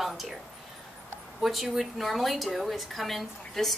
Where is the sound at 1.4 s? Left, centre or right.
Centre.